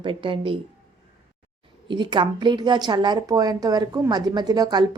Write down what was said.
పెట్టండి. ఇది కంప్లీట్గా చల్లారిపోయేంత వరకు మధ్య మధ్యలో కలుపు.